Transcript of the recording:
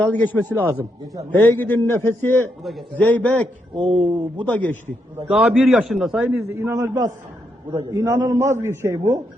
Geçmesi lazım. Hey gidin nefesi, Zeybek. Oo, bu da geçti. Daha bir yaşında sayın izleyici, inanılmaz. İnanılmaz bir şey bu.